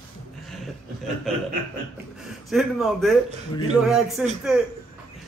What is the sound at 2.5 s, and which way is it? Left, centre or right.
Speech, centre.